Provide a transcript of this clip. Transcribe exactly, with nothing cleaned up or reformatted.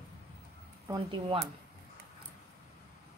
Twenty one.